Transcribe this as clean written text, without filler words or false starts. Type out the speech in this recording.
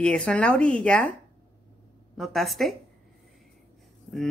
Y eso en la orilla, ¿notaste?